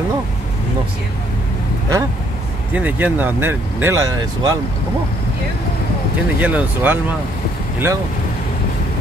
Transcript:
No, no sé. ¿Eh? Tiene llena Nela en su alma. ¿Cómo? Tiene hielo en su alma. Y luego.